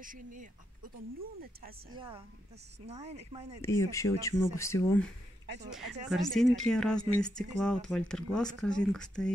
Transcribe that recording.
И вообще очень много всего. Корзинки разные стекла. Вот Вальтер Глаз корзинка стоит.